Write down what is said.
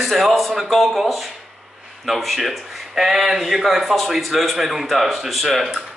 Dit is de helft van een kokos. No shit. En hier kan ik vast wel iets leuks mee doen thuis. Dus.